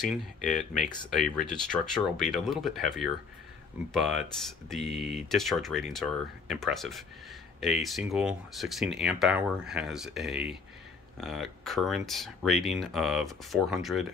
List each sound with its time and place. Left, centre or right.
0.1 s speech: centre